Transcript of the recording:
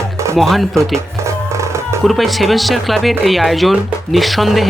মহান প্রতীক। কুরপাই seven star ক্লাবের এই আয়োজন নিঃসন্দেহে।